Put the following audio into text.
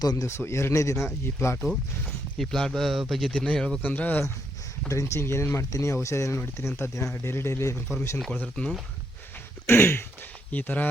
ಒಂದು ದಿವಸ ಎರಡನೇ ದಿನ ಈ ಪ್ಲಾಟ್ ಬಗ್ಗೆ ದಿನ ಹೇಳ್ಬೇಕಂದ್ರೆ, ಡ್ರೆಂಚಿಂಗ್ ಏನೇನು ಮಾಡ್ತೀನಿ, ಔಷಧ ಏನೇನು ಹೊಡಿತೀನಿ ಅಂತ ದಿನ daily daily information ಕೊಡ್ತಿರ್ತೀನಿ. ಈ ಥರ.